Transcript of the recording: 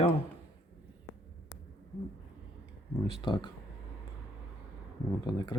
Ось так. От вони.